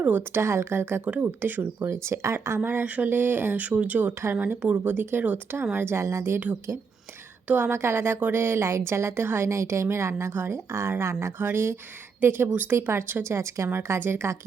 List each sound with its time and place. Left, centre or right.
0.0 s speech: right
0.3 s a woman's voice: right
1.8 s a woman's voice: right
2.8 s speech: right
3.1 s speech: right
3.6 s speech: right
5.7 s a woman's voice: right
7.5 s a woman's voice: right
9.5 s speech: right
11.3 s a woman's voice: right
13.3 s speech: right
13.7 s a woman's voice: right